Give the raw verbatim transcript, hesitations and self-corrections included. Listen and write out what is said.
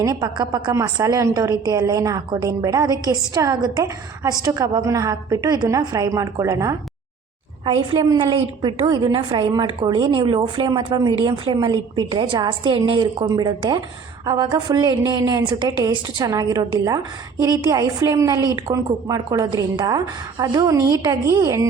ಪಕ್ಕ ಪಕ್ಕ ಮಸಾಲೆ ಅಂಟೋ ರೀತಿಯಲ್ಲೇನು ಹಾಕೋದೇನು ಬೇಡ. ಅದಕ್ಕೆ ಎಷ್ಟು ಆಗುತ್ತೆ ಅಷ್ಟು ಕಬಾಬನ್ನ ಹಾಕಿಬಿಟ್ಟು ಇದನ್ನು ಫ್ರೈ ಮಾಡ್ಕೊಳ್ಳೋಣ. ಹೈ ಫ್ಲೇಮ್ನಲ್ಲೇ ಇಟ್ಬಿಟ್ಟು ಇದನ್ನು ಫ್ರೈ ಮಾಡ್ಕೊಳ್ಳಿ. ನೀವು ಲೋ ಫ್ಲೇಮ್ ಅಥವಾ ಮೀಡಿಯಮ್ ಫ್ಲೇಮಲ್ಲಿ ಇಟ್ಬಿಟ್ರೆ ಜಾಸ್ತಿ ಎಣ್ಣೆ ಇರ್ಕೊಂಡ್ಬಿಡುತ್ತೆ. ಆವಾಗ ಫುಲ್ ಎಣ್ಣೆ ಎಣ್ಣೆ ಅನಿಸುತ್ತೆ, ಟೇಸ್ಟ್ ಚೆನ್ನಾಗಿರೋದಿಲ್ಲ. ಈ ರೀತಿ ಹೈ ಫ್ಲೇಮ್ನಲ್ಲಿ ಇಟ್ಕೊಂಡು ಕುಕ್ ಮಾಡ್ಕೊಳ್ಳೋದ್ರಿಂದ ಅದು ನೀಟಾಗಿ ಎಣ್ಣೆ.